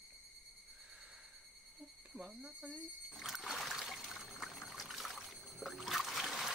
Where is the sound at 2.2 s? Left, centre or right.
Centre.